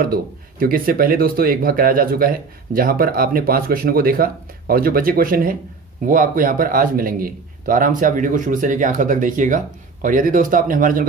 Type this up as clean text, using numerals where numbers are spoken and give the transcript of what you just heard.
2, क्योंकि इससे पहले दोस्तों एक भाग कराया जा चुका है जहां पर आपने 5 क्वेश्चन को देखा और जो बचे क्वेश्चन हैं वो आपको यहाँ पर आज मिलेंगे। तो आराम से आप वीडियो को शुरू से लेकर आखिर तक देखिएगा। और यदि दोस्तों आपने हमारे चैनल को